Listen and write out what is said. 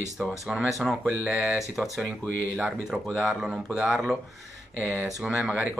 Visto. Secondo me sono quelle situazioni in cui l'arbitro può darlo o non può darlo. E secondo me magari.